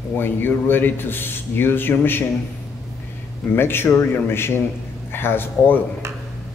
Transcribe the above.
When you're ready to use your machine, make sure your machine has oil.